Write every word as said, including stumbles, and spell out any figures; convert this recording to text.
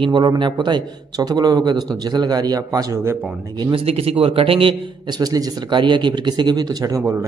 तीन बॉलर मैंने आपको बताया। चौथे बॉलर हो गए दोस्तों जैसल कारिया, पांचवें हो गए पवन नेगी। इनमें से किसी को ओवर कटेंगे, स्पेशली जैसल कारिया की फिर किसी के भी, तो छठवें बॉलर।